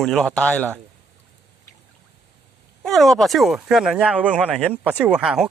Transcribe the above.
นี่รอตายล่ะ มันว่าปลาซิวเทื่อนน่ะย่างไปเบิ่งพุ่นน่ะ เห็นปลาซิวห้าหก